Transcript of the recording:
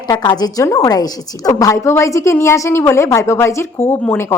একটা কাজের জন্য ওরা এসেছিল। তো ভাইপো ভাইজিকে নিয়ে আসেনি বলে ভাইপো ভাইজির খুব মনে।